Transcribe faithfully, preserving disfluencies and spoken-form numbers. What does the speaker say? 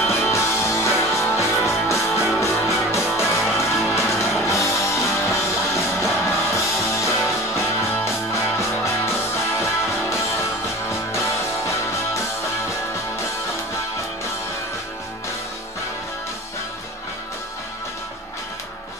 (no speech)